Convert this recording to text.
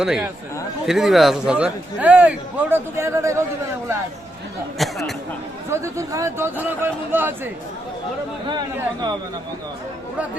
নাকি ফিরে দিবা আছে চাচা? এই গরুটা তোকে একটা টাকাও দিবে না বলে আজ। যদি তোর খানে 10 জনা করে মূল্য আছে, ওরা।